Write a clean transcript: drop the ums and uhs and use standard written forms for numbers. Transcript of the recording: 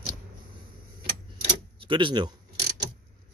It's good as new.